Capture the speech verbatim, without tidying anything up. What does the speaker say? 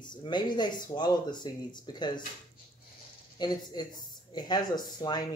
Maybe they swallow the seeds because, and it's, it's, it has a slimy.